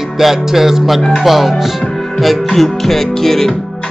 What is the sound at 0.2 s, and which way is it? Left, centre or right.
Music, centre.